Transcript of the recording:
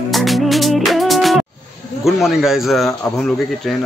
Good morning guys, अब हम लोगों की ट्रेन।